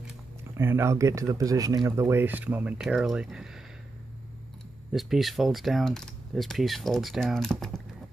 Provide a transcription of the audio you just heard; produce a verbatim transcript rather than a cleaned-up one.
And I'll get to the positioning of the waist momentarily. This piece folds down, this piece folds down.